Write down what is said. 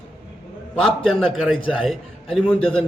पाप त्यांना करायचं आहे आणि म्हणून त्याचा.